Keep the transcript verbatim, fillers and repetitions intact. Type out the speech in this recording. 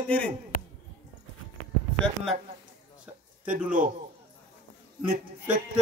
Jëriñ fekk nag tedduloo nit fekk.